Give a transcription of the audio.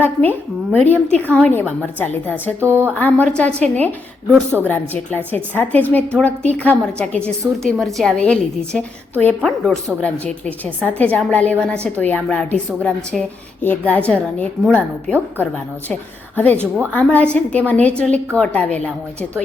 થોડાક મેં મીડિયમ તીખા હોય ને એવા મરચાં લીધા છે. તો આ મરચાં છે ને 150 ગ્રામ જેટલા છે. સાથે જ મેં થોડાક તીખા મરચાં કે જે સુરતી મરચી આવે એ લીધી છે, તો એ પણ 150 ગ્રામ જેટલી છે. સાથે જ આમળા લેવાના છે, તો એ આમળા 250 ગ્રામ છે. એક ગાજર અને એક મૂળાનો ઉપયોગ કરવાનો છે. હવે જુઓ, આમળા છે ને તેમાં નેચરલી કટ આવેલા હોય છે, તો.